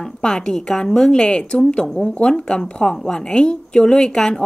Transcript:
ပႃႇတီႇၵၢၼ်မိူင်းလႄႈ ၸုမ်းတူင်ႇဝူင်းၵူၼ်းၵမ်ႈၽွင်ႈ ဝႃႈၼႆ။ ၵဵဝ်ႇလူၺ်ႈၵၢၼ်ဢွၵ်ႇ